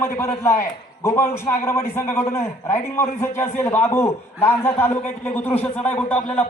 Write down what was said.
मध्ये परतलाय. गोपाळकृष्ण आग्रवाडी संघाकडून रायडिंग मारून सज्ज असेल बाबू. लांजा तालुक्यातील एक उत्कृष्ट चढाई बोट आपल्याला.